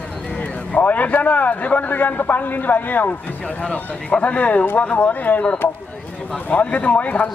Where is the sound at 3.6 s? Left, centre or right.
Left.